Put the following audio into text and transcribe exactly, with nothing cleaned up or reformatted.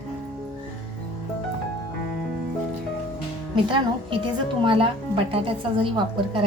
मित्रांनो, इथे जर तुम्हाला बटाट्याचा जरी वापर करायचा